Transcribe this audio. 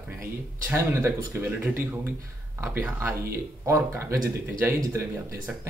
में आइए, 6 महीने तक उसकी वैलिडिटी होगी। आप यहाँ आइए और कागज देते जाइए जितने भी आप दे सकते हैं।